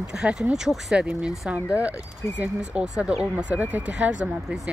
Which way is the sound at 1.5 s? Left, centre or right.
Right.